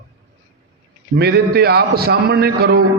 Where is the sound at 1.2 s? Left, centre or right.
Right.